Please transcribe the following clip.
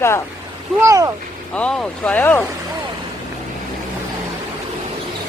좋아요. 좋아요.